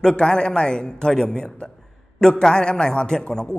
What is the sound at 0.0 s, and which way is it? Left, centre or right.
A man's voice, centre.